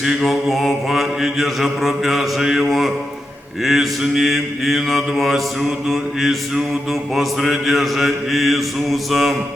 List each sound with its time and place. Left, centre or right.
0.0 s mantra: centre